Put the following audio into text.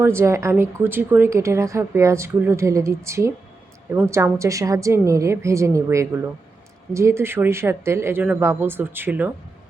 পর্যায়ে আমি কুচি করে কেটে রাখা পেঁয়াজগুলো ঢেলে দিচ্ছি এবং চামচের সাহায্যে নেড়ে ভেজে নিব এগুলো। যেহেতু সরিষার তেল, এজন্য বাবলস উঠছিল।